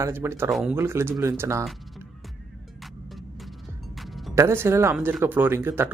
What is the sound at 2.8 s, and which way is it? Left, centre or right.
Music, centre.